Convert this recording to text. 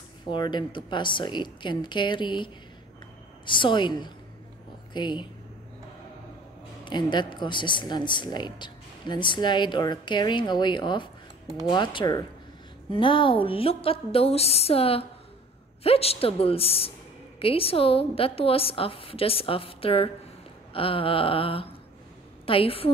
For them to pass so it can carry soil. Okay. And that causes landslide. Landslide or carrying away of water. Now, look at those vegetables. Okay, so that was just after typhoon.